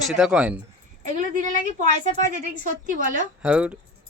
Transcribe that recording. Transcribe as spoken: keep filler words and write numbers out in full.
Sita coin. এগুলো দিলে নাকি পয়সা পাওয়া যায়, এটা কি সত্যি বলো? হ্যাঁ।